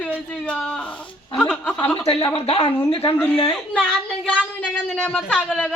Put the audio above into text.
হয়েছে গো। আমি তাইলে আমার গান শুনে কান্দিন নাই? না, আপনার গান হই না কান্দিন, আমার ছাগলের।